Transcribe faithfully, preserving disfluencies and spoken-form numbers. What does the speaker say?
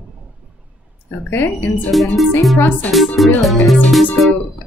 Okay, and so then same process, really, guys. You just go.